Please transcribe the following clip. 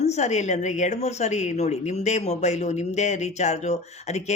ಒಂದು ಸಾರಿಯಲ್ಲಿ ಅಂದರೆ 2-3 ಸಾರಿ ನೋಡಿ. ನಿಮ್ಮದೇ ಮೊಬೈಲು, ನಿಮ್ಮದೇ ರೀಚಾರ್ಜು, ಅದಕ್ಕೆ.